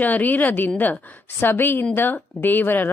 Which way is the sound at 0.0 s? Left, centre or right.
Left.